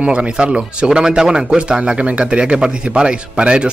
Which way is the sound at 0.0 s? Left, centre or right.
Right.